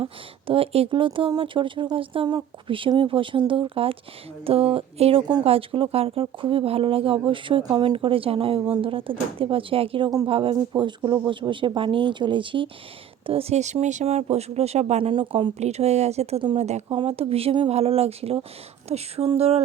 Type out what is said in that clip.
তো এগুলো তো আমার ছোটো ছোটো কাজ, তো আমার ভীষণই পছন্দর কাজ। তো এইরকম কাজগুলো কার কার খুবই ভালো লাগে অবশ্যই কমেন্ট করে জানাবে বন্ধুরা। তো দেখতে পাচ্ছ একই রকমভাবে আমি পোস্টগুলো বসে বসে বানিয়েই চলেছি। তো শেষমেশ আমার পোস্টগুলো সব বানানো কমপ্লিট হয়ে গেছে। তো তোমরা দেখো, আমার তো ভীষণই ভালো লাগছিলো, তো সুন্দরও।